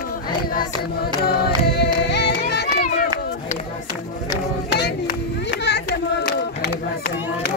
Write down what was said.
Aibase moro. Aibase moro. Aibase moro.